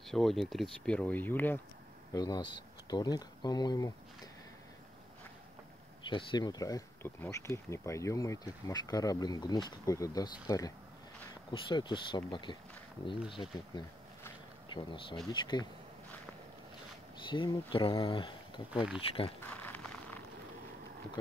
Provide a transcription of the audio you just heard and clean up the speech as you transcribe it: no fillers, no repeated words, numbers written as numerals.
Сегодня 31 июля, у нас вторник, по-моему. Сейчас 7 утра. Тут мошки, не пойдем мы эти. Мошкара, блин, гнус какой-то достали. Кусаются собаки, не незаметные. Что у нас с водичкой? 7 утра, как водичка. Ну-ка.